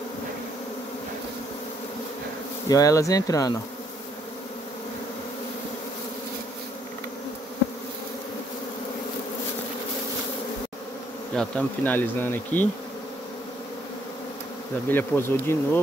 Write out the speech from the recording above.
E olha elas entrando, ó. Já estamos finalizando aqui. As abelhas pousou de novo.